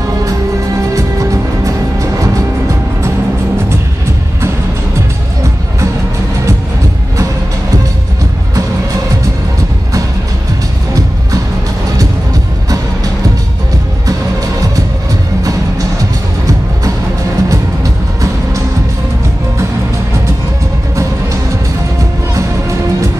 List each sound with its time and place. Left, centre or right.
0.9 s music: right
17.5 s music: right